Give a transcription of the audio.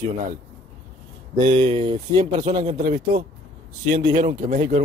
De 100 personas que entrevistó, 100 dijeron que México era